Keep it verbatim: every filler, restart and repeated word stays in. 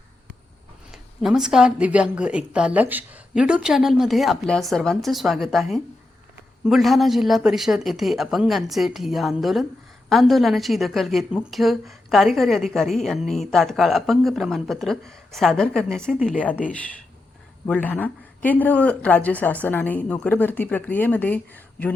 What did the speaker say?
नमस्कार, दिव्यांग एकता लक्ष यूट्यूब चॅनलमध्ये आपल्या सर्वांचं स्वागत आहे. बुलढाणा जिल्हा परिषद येथे अपंगांचे ठिय्या आंदोलन. आंदोलनाची दखल घेत मुख्य कार्यकारी अधिकारी यांनी तात्काळ अपंग प्रमाणपत्र सादर करण्याचे दिले आदेश. बुलढाणा, केंद्र व राज्य शासनाने नोकरभरती प्रक्रियेमध्ये.